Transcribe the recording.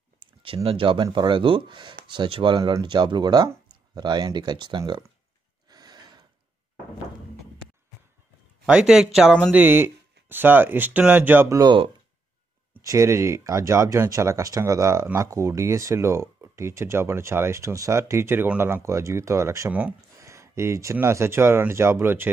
చిన్న జాబ్ అయినా పర్వాలేదు, సచివాలయం లాంటి జాబ్లు కూడా రాయండి ఖచ్చితంగా. అయితే చాలామంది సార్ ఇష్టమైన జాబ్లో చేరి ఆ జాబ్ చేయడం చాలా కష్టం కదా, నాకు డిఎస్సిలో టీచర్ జాబ్ అంటే చాలా ఇష్టం సార్, టీచర్గా ఉండాలి నాకు జీవిత లక్ష్యము, ఈ చిన్న సచివాలయం లాంటి జాబ్లో.